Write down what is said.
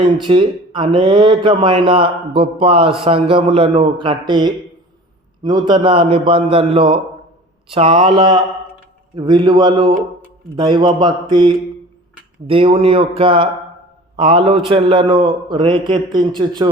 అనేకమైన గొప్ప సంఘములను కట్టి నూతన నిబంధనలో చాలా విలువలు, దైవభక్తి, దేవుని యొక్క ఆలోచనలను రేకెత్తించుచు.